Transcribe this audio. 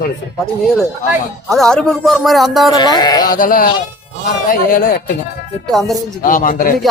17. அது அறுப்புக்கு போற மாதிரி அந்த ஆடெல்லாம்? அதெல்லாம் 6, 7, 8ங்க. 8 அந்த ரேஞ்சுக்கு. ஆமா, அந்த. இன்னைக்கு.